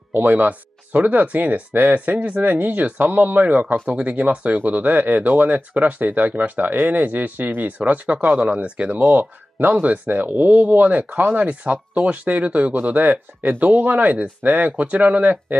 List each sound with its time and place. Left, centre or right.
0.1 s speech: right
4.6 s speech: right
8.9 s speech: right
12.7 s speech: right